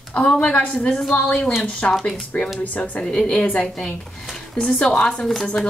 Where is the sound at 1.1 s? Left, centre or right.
Left.